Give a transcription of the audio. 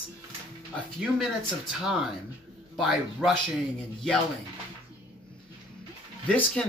A few minutes of time by rushing and yelling. This can